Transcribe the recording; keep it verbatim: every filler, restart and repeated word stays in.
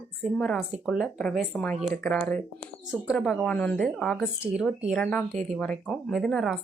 சிம்ம ராசிக்குள்ளே பிரவேசமாகி இருக்கிறாரு. சுக்கிர பகவான் வந்து ஆகஸ்ட் இருபத்தி இரண்டாம் தேதி வரைக்கும் மிதுன ராசி.